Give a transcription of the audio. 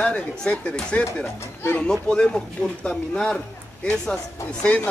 Etcétera, etcétera. Pero no podemos contaminar esas escenas.